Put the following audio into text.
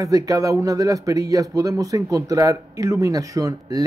De cada una de las perillas podemos encontrar iluminación LED.